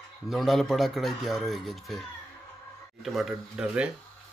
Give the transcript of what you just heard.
लोंडा पड़ा कढ़ाई तैयार होएगी फिर। टमाटर डल रहे हैं।